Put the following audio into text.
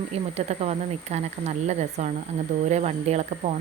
ഈ മുറ്റത്തൊക്കെ വന്ന് നിൽക്കാനൊക്കെ നല്ല രസമാണ്. അങ്ങ് ദൂരെ വണ്ടികളൊക്കെ പോകുന്ന.